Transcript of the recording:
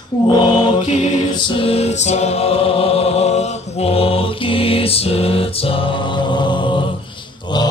Woki sütsa, woki sütsa.